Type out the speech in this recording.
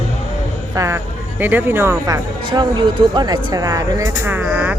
ฝากในเด้อพี่น้องฝากช่อง YouTube อ้อนอัชราด้วยนะคะ